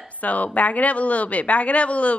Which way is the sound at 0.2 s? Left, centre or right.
Left.